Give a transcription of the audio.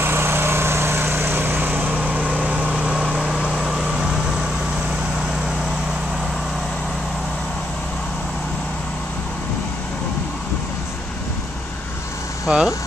Huh?